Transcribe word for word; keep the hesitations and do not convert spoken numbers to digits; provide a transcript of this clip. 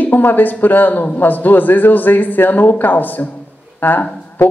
Uma vez por ano, umas duas vezes, eu usei esse ano o cálcio, tá?